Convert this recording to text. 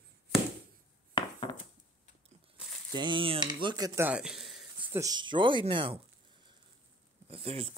Damn, look at that. It's destroyed now. There's